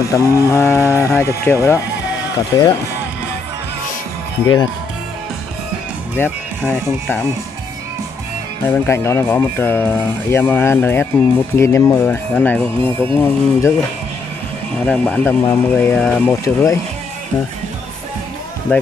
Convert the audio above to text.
Tầm 20 triệu đó, cả thế đó. Ghê thật. Z208. Đây bên cạnh đó là có một Yamaha NS 1000M này, con này cũng giữ. Nó đang bán tầm 11,5 triệu. Đây.